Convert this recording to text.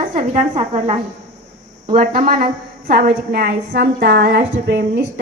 संविधान साकारलं आहे. वर्तमानात सामाजिक न्याय, समता, राष्ट्रप्रेम, निष्ठा.